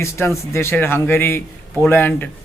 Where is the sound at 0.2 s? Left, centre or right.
Left.